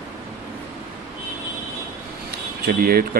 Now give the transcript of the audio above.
चलिए।